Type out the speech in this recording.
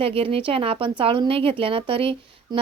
गिरणीच्या आहे ना आपण चाळून नाही घेतल्या ना तरी.